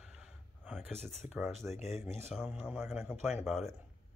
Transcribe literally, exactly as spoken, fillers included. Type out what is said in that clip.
because uh, it's the garage they gave me, so I'm, I'm not gonna complain about it.